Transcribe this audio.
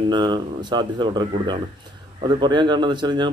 സാധ്യത വളരെ കൂടുതലാണ്. അത് പറയാൻ കാരണം എന്ന് വെച്ചാൽ ഞാൻ